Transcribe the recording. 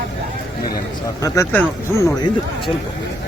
ಮತ್ತೆ ಸುಮ್ಮನೆ ನೋಡಿ ಹಿಂದೆ ಸ್ವಲ್ಪ.